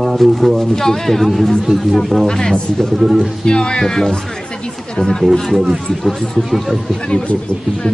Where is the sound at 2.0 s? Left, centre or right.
Centre.